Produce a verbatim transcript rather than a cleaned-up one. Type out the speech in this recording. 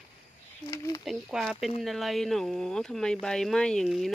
แตงกวาเป็นอะไรหนอทำไมใบไหม้อย่างนี้?